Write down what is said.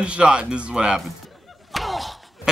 Shot, and this is what happens.